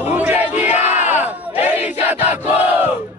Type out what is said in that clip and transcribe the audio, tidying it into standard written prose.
O PDA, ele te atacou!